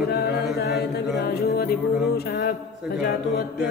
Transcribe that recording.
जायत विराजो अधिपुरुषः स जातो.